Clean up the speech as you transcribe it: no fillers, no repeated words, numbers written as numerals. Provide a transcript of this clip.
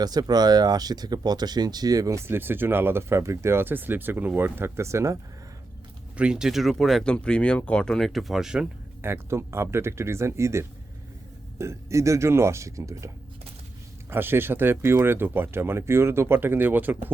আছে প্রায় 80 থেকে 85 ইঞ্চি এবং স্লিভসের জন্য আলাদা ফ্যাব্রিক দেওয়া আছে, স্লিভসে কোনো ওয়ার্ক থাকতেছে না। প্রিন্টেডের উপর একদম প্রিমিয়াম কটনের একটি ভার্সন, একদম আপডেট একটি ডিজাইন, ঈদের জন্য আসছে কিন্তু এটা। আর সেই সাথে পিওরের দোপাট্টা, মানে পিওরের দোপাট্টা কিন্তু এবছর খুব।